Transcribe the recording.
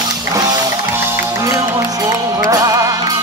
It was over.